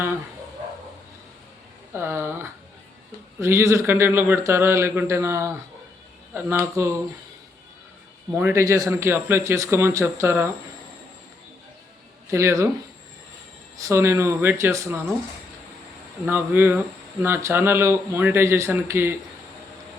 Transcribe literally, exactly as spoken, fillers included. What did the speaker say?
Reused కంటెంట్లో పెడతారా, లేకుంటే నా నాకు మోనిటైజేషన్కి అప్లై చేసుకోమని చెప్తారా తెలియదు. సో నేను వెయిట్ చేస్తున్నాను. నా వ్యూ నా ఛానల్ మోనిటైజేషన్కి.